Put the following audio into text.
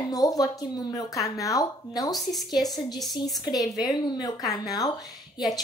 Novo aqui no meu canal, não se esqueça de se inscrever no meu canal e ativar.